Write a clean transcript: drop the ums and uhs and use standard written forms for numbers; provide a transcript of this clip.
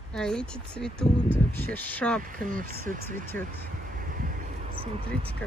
А эти цветут, вообще шапками все цветет. Смотрите, как.